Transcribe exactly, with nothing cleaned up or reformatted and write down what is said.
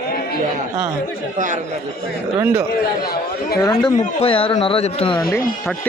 ఆ. రెండు రెండు ముప్పై ఆరున్నర చెప్తున్నారండి. థర్టీ.